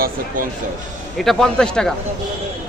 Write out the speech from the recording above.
আছে 50। এটা 50 টাকা।